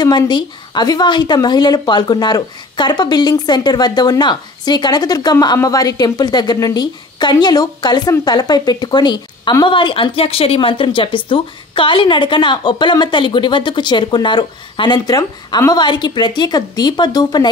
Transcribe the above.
మంది అవివాహిత మహిళలు పాల్గొన్నారు. కరప బిల్డింగ్ సెంటర్ వద్ద ఉన్న శ్రీ కనకదుర్గమ్మ అమ్మవారి టెంపుల్ దగ్గర నుండి కన్యలు కలసం తలపై పెట్టుకొని అమ్మవారి అంత్యాక్షరి మంత్రం జపిస్తూ కాలినడకన ఉప్పలమ్మ తల్లి గుడి వద్దకు చేరుకున్నారు. అనంతరం అమ్మవారికి ప్రత్యేక దీపధూప.